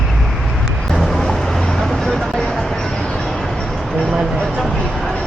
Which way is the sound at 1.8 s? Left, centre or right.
Centre.